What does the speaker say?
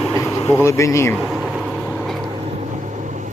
По глибині.